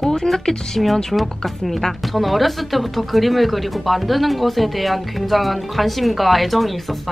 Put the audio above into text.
생각해주시면 좋을 것 같습니다. 저는 어렸을 때부터 그림을 그리고 만드는 것에 대한 굉장한 관심과 애정이 있었어요.